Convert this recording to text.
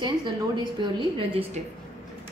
The load is purely resistive.